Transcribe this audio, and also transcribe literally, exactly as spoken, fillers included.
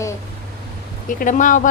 इकडं माव.